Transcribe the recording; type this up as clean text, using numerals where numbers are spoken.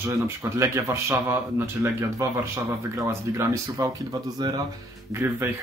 Że na przykład Legia Warszawa, znaczy Legia 2 Warszawa wygrała z Wigrami Suwałki 2-0, Gryf.